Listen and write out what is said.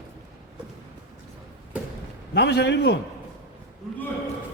남은 시간 1분.